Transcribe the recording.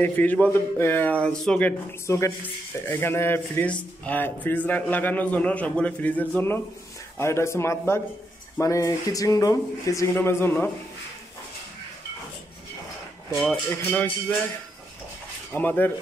Fridge বলতে socket এখানে fridge লাগানোর জন্য, সবগুলো ফ্রিজের জন্য। আর এটা হচ্ছে মাতবাগ, মানে কিচিং রুমের জন্য। তো এখানে হচ্ছে যে আমাদের।